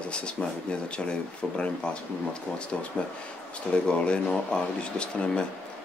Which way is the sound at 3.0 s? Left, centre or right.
Centre.